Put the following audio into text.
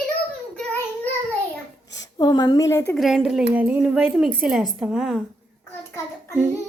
ఓ మమ్మీలు అయితే గ్రైండర్లో వేయాలి, నువ్వైతే మిక్సీలో వేస్తావా? కాదు కాదు.